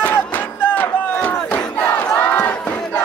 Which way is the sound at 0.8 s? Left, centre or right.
Centre.